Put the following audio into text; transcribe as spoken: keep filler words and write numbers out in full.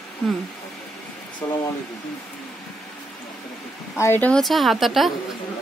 হুম। আর এটা হচ্ছে হাতাটা।